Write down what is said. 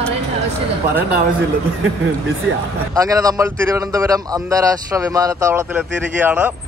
പറയേണ്ട ആവശ്യമില്ല, ബിസിയാ. അങ്ങനെ നമ്മൾ തിരുവനന്തപുരം അന്താരാഷ്ട്ര വിമാനത്താവളത്തിൽ എത്തിയിരിക്കുകയാണ്.